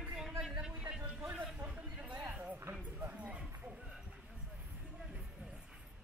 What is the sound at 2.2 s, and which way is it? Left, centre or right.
Music, right.